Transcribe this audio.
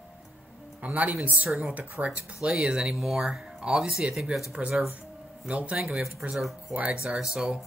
I'm not even certain what the correct play is anymore. Obviously, I think we have to preserve Miltank and we have to preserve Quagsire, so...